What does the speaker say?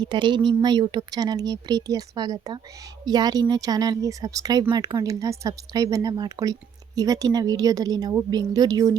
ಸ್ನೇಹಿತರೆ, ನಿಮ್ಮ ಯೂಟ್ಯೂಬ್ ಚಾನಲ್ಗೆ ಪ್ರೀತಿಯ ಸ್ವಾಗತ. ಯಾರಿನ್ನೂ ಚಾನಲ್ಗೆ ಸಬ್ಸ್ಕ್ರೈಬ್ ಮಾಡ್ಕೊಂಡಿಲ್ಲ, ಸಬ್ಸ್ಕ್ರೈಬನ್ನು ಮಾಡ್ಕೊಳ್ಳಿ. ಇವತ್ತಿನ ವಿಡಿಯೋದಲ್ಲಿ ನಾವು ಬೆಂಗಳೂರು.